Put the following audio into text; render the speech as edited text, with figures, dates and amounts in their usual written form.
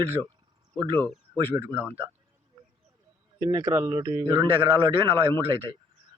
Litre వడ్లు పోసి పెట్టుకున్నాం అంతా. ఎన్ని ఎకరాలు? ఈ 2 ఎకరాలు 40 మూటలు అవుతాయి.